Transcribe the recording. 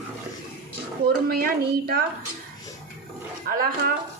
பொறுமையாக, நீட்டாக, அழகாக.